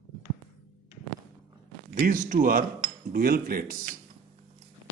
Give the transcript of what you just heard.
These two are dual plates.